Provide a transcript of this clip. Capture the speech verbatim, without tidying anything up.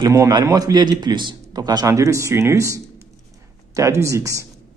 ال moins مع ال moins تولي هادي plus. Donc اش غنديرو؟ Sinus تاع deux x.